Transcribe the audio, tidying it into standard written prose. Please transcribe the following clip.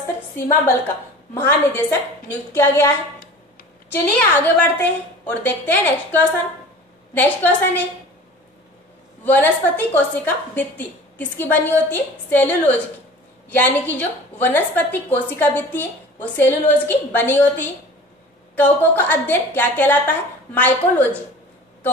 सीमा बल का महानिदेशक नियुक्त किया गया है। चलिए आगे बढ़ते हैं और देखते हैं next question. Next question है, वनस्पति कोशिका भित्ति किसकी बनी होती है? सेलुलोज की। यानी कि जो वनस्पति कोशिका भित्ति है वो सेलुलोज की बनी होती है। कवकों का अध्ययन क्या कहलाता है? माइकोलॉजी।